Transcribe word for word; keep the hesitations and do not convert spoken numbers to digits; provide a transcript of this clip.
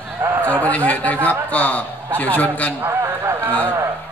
เกิดอุบัติเหตุนะครับก็เฉียวชนกัน